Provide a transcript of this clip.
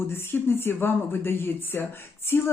Східниці вам видається ціла.